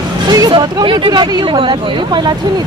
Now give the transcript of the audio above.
यो भत्काउने कुरा त योभन्दा धेरै पहिला थियो नि।